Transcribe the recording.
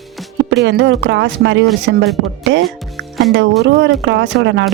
இப்படி வந்து ஒரு கிராஸ் மாதிரி ஒரு சிம்பிள் போட்டு அந்த ஒரு ஒரு கிராஸோட.